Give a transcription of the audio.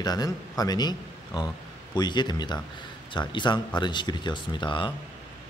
라는 화면이 보이게 됩니다. 자, 이상 바른 시큐리티였습니다.